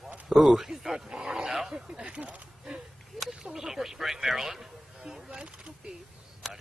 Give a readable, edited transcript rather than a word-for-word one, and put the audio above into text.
Ooh. Now, Silver Spring, Maryland. He was puppy.